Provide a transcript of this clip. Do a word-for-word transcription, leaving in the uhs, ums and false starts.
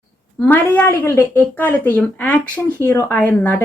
മലയാളികളുടെ എക്കാലത്തെയും action hero ആയ നടൻ.